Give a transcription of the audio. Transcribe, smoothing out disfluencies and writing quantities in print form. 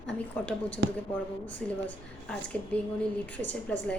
আমি কটা পর্যন্ত ওকে পড়াবো সিলেবাস। আজকে Bengali literature plus.